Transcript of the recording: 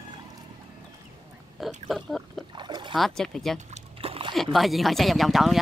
Hết sức thì chứ. Bởi vì ngồi xoay vòng vòng tròn luôn vậy.